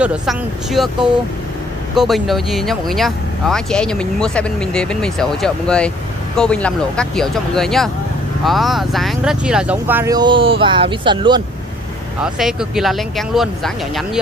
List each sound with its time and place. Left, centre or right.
0.0 s speech: centre
12.2 s speech: centre